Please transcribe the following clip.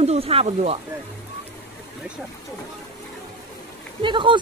度差不多。对，没事，就没事。那个后。